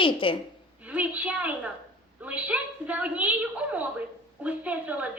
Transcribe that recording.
Звичайно, лише за однієї умови. Усе солоденьке.